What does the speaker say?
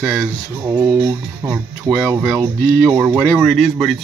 Says old or 12LD or whatever it is, but it's